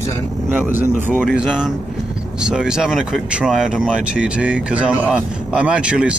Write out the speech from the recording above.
Zone. That was in the 40 zone. So he's having a quick try out of my TT because I'm actually.